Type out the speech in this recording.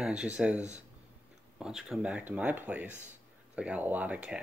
And she says, why don't you come back to my place? I got a lot of cash.